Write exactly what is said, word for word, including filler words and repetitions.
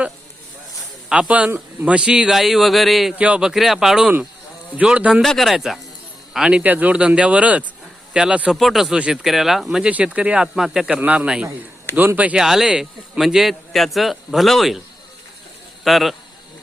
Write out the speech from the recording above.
आपण म्हशी, गाई वगैरे किंवा बकऱ्या पाळून जोडधंदा करायचा आणि त्या जोडधंद्यावरच त्याला सपोर्ट असतो शेतकऱ्याला, म्हणजे शेतकरी आत्महत्या करणार नाही. दोन पैसे आले म्हणजे त्याचं भलं होईल. तर.